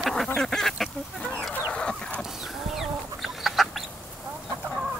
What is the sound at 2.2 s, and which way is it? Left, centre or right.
Chicken, centre.